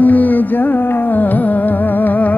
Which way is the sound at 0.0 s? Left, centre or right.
Left.